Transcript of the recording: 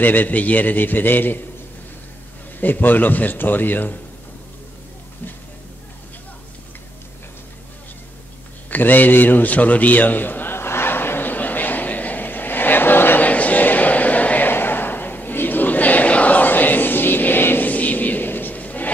Breve preghiere dei fedeli e poi l'offertorio. Credo in un solo Dio, Creatore del cielo e della terra, di tutte le cose visibili e invisibili.